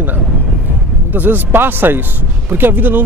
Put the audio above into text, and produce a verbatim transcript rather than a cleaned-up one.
Muitas vezes passa isso, porque a vida não